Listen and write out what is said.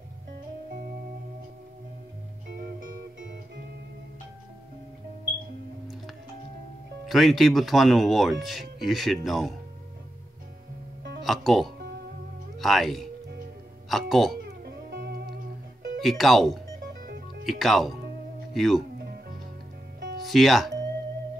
20 Butuanon words you should know. Ako, I, ako. Ikaw, ikaw, you. Siya.